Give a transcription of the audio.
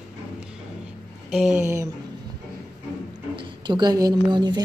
Que eu ganhei no meu aniversário.